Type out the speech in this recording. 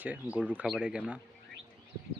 গরুর খাবারের গ্যামা।